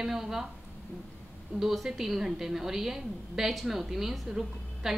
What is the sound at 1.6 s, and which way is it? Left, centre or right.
A woman's voice, centre.